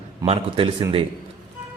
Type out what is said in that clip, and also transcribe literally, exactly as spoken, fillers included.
మనకు తెలిసిందే.